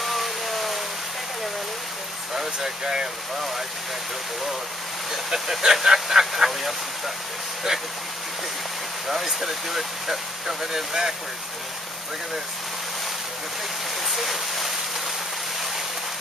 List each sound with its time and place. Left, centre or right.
0.0 s a sound: centre
2.3 s speech: centre
5.1 s speech: centre
9.1 s speech: centre
14.0 s speech: centre